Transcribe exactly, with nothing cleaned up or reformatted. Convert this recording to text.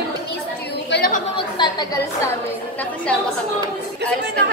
I missed you. Kailan ka ba magtatagal sa amin? Nakasama kami. Kasi.